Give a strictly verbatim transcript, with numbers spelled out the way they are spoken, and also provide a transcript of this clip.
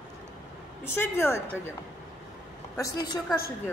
Еще делать пойдем? Пошли еще кашу делать.